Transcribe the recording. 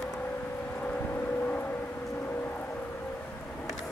(no speech)